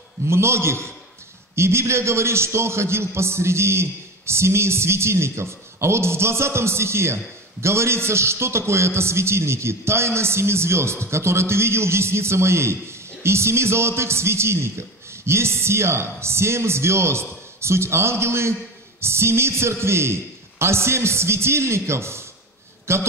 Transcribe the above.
Многих. И Библия говорит, что он ходил посреди семи светильников. А вот в 20 стихе говорится, что такое это светильники. Тайна семи звезд, которые ты видел в деснице моей, и семи золотых светильников. Есть сия, семь звезд, суть ангелы семи церквей, а семь светильников, которые